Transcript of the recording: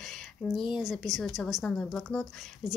Не записываются в основной блокнот.